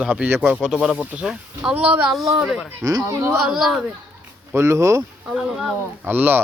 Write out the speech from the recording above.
হাফিজা কত পারা পড়তেছো? আল্লাহ হবে, আল্লাহ হবে। হুম? কুলহু আল্লাহ হবে। কুলহু আল্লাহ। আল্লাহ।